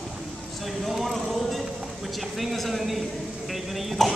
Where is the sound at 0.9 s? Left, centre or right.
Centre.